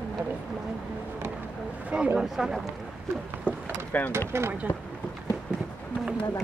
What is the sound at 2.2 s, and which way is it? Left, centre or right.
Speech, centre.